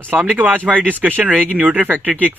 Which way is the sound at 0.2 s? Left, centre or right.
Right.